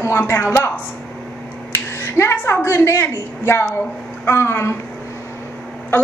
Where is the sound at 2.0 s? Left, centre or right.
Left.